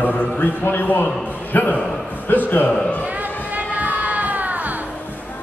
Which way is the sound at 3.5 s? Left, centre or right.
Right.